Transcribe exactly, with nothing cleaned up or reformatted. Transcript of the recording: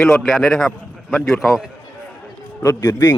มีรถแล่นได้นะครับมันหยุดเขา รถหยุดวิ่ง